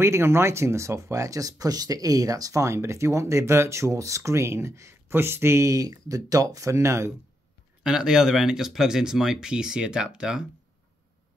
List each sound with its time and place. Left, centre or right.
0.0 s speech: right
7.8 s speech: centre